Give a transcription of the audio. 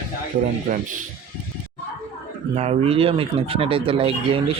చూడండి ఫ్రెండ్స్, నా వీడియో మీకు నచ్చినట్టయితే లైక్ చేయండి.